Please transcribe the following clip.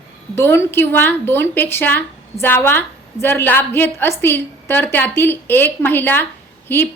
दोन किंवा दोनपेक्षा जावा जर लाभ घेत असतील तर त्यातील एक महिला ही.